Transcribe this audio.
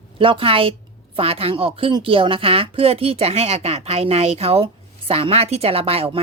เราคลายฝาถังออกครึ่งเกลียวนะคะ เพื่อที่จะให้อากาศภายในเขาสามารถที่จะระบายออกมา